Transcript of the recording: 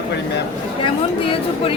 কেমন দিয়েছো?